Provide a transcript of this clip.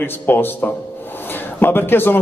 Risposta, ma perché sono